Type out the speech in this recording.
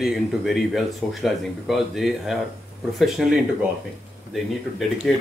Into very well socializing because they are professionally into golfing. They need to dedicate.